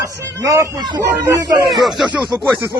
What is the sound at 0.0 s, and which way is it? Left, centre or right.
Speech, right.